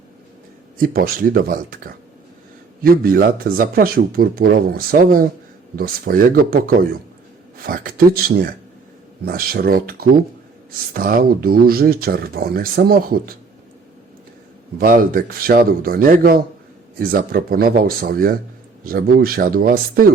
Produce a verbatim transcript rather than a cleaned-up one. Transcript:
I poszli do Waldka. Jubilat zaprosił purpurową sowę do swojego pokoju. Faktycznie, na środku stał duży czerwony samochód. Waldek wsiadł do niego i zaproponował sowie, żeby usiadła z tyłu.